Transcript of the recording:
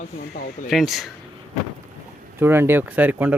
Friends చూడండి ఒకసారి కొండ.